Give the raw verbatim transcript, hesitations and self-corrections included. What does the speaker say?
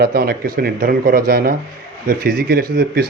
অনেক কিছু নির্ধারণ করা যায় না। ফিজিক্যাল এসে।